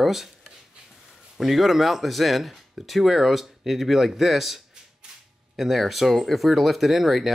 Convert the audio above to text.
When you go to mount this in, the two arrows need to be like this in there. So if we were to lift it in right now,